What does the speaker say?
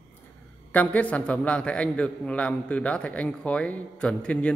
Cam kết sản phẩm làng Thạch Anh được làm từ đá thạch anh khói chuẩn thiên nhiên.